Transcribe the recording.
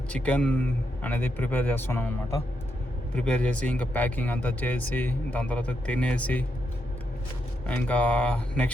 Chicken అనేది prepare చేస్తున్నాం అనమాట. ప్రిపేర్ చేసి ఇంకా ప్యాకింగ్ అంతా చేసి దాని తర్వాత తినేసి ఇంకా నెక్స్ట్.